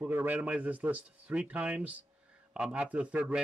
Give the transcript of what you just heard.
We're going to randomize this list 3 times. After the third